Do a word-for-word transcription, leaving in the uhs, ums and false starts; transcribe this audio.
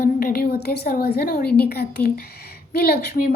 Ready होते, सर्वजण आवडीने खातील. मी लक्ष्मी.